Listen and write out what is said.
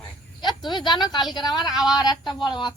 তুমি জানো কালকের আমার আবার একটা বড় মাছ।